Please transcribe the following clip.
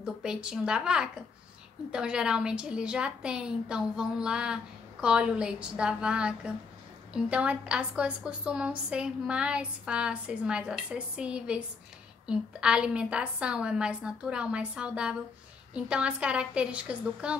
Do peitinho da vaca. Então, geralmente eles já têm, então vão lá, colhe o leite da vaca. Então, as coisas costumam ser mais fáceis, mais acessíveis. A alimentação é mais natural, mais saudável. Então, as características do campo.